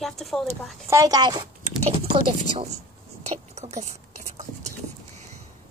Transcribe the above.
You have to fold it back. Sorry guys, technical difficulties. Technical difficulties.